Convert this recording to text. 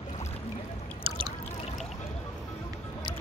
(no speech)